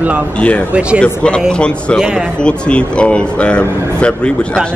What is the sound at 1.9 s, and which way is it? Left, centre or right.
Speech, centre.